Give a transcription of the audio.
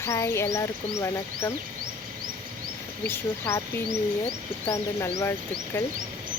Hi, எல்லாருக்கும் வணக்கம். Wish you happy new year. புத்தாண்டு நல்வாழ்த்துக்கள்.